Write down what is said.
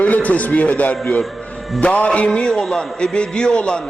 Öyle tesbih eder diyor. Daimi olan, ebedi olan,